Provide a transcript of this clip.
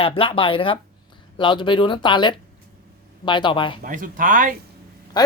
บละใบนะครับ เราจะไปดูน้ำตาเล็ดใบต่อไป ใบสุดท้าย